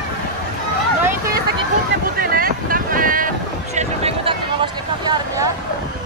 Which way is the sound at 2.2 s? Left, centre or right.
Right.